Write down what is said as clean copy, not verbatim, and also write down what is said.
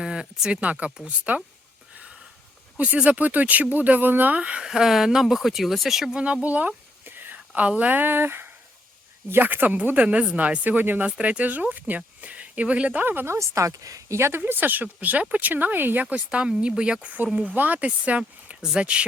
Цвітна капуста. Усі запитують, чи буде вона. Нам би хотілося, щоб вона була, але як там буде, не знаю. Сьогодні в нас 3 жовтня, і виглядає вона ось так. І я дивлюся, що вже починає якось там ніби як формуватися.